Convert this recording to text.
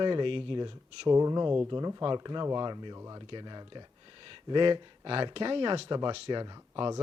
Ile ilgili sorunu olduğunu farkına varmıyorlar genelde. Ve erken yaşta başlayan Alzheimer